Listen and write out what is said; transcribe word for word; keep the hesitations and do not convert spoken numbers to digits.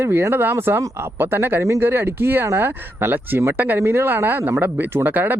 വീഴേണ്ട താമസം അപ്പൊ തന്നെ കരിമീൻ കയറി അടിക്കുകയാണ്. നല്ല ചിമട്ടൻ കരിമീനുകളാണ്. നമ്മുടെ ബ- ചൂണ്ടക്കാരുടെ.